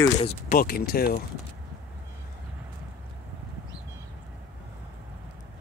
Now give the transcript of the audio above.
Dude is booking too.